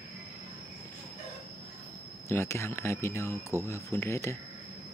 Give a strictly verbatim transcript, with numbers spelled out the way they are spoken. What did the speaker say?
Nhưng mà cái hãng albino của Full Red á.